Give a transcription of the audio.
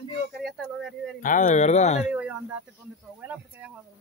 Digo, quería estarlo ver y ver. Ah, de verdad. Le digo yo, andate con tu abuela porque ella fue a dormir.